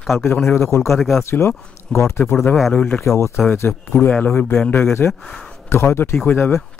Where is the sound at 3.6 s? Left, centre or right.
Left.